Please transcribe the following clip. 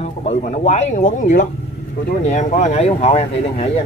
Có bự mà nó quái, nó quấn dữ lắm. Cô chú anh chị em có nhảy ủng hộ em thì liên hệ với em.